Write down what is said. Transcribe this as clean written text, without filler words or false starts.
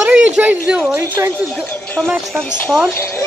What are you trying to do? Are you trying to come at Travis Scott?